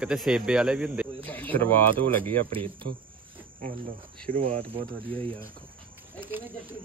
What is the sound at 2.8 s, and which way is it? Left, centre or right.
Cricket, right.